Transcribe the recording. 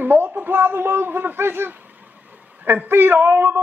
Multiply the loaves and the fishes and feed all of